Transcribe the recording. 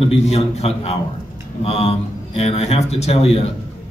To be the uncut hour. And I have to tell you,